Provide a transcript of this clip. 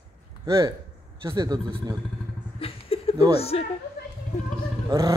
Сейчас этот заснет. Давай.